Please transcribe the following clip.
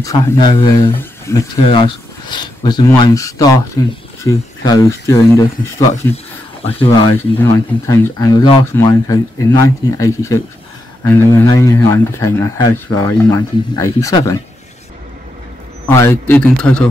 Traffic never materialised, with the mine starting to close during the construction of the railways in the 1910s, and the last mine closed in 1986, and the remaining line became a heritage railway in 1987. I did in total.